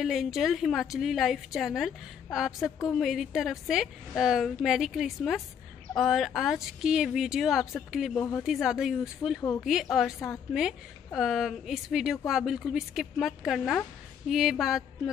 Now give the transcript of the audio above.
Angel Himachali life channel. आप सबको मेरी तरफ से मैरी क्रिसमस। और आज की ये वीडियो आप सबके लिए बहुत ही ज़्यादा यूज़फुल होगी और साथ में इस वीडियो को आप बिल्कुल भी स्किप मत करना। ये बात।